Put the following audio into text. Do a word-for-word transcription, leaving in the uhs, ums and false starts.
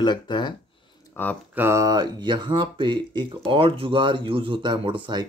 लगता है आपका यहाँ पे एक और जुगाड़ यूज होता है मोटरसाइकिल।